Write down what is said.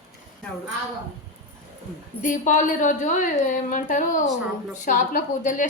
దీపావళి రోజు ఏమంటారు, షాప్ లో పూజలు.